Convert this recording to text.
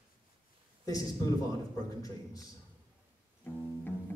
This is Boulevard of Broken Dreams.